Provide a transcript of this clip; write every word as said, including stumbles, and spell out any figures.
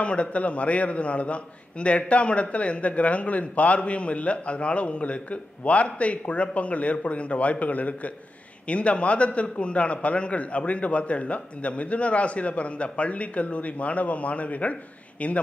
இடத்துல மறையிறதுனால தான். இந்த எட்டாம் இடத்துல எந்த கிரகங்களின் பார்வையும் இல்லை. அதனால் உங்களுக்கு வார்த்தை குழப்பங்கள் ஏற்படுகின்ற வாய்ப்புகள் இருக்குது. இந்த மாதத்திற்கு உண்டான பலன்கள் அப்படின்ட்டு பார்த்தீங்கன்னா, இந்த மிதுன ராசியில் பிறந்த பள்ளி கல்லூரி மாணவ மாணவிகள் இந்த